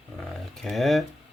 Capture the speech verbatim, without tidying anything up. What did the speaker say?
이렇게.